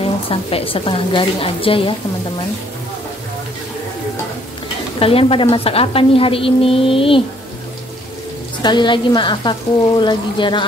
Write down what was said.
Sampai setengah garing aja ya teman-teman. Kalian pada masak apa nih hari ini? Sekali lagi maaf aku lagi jarang.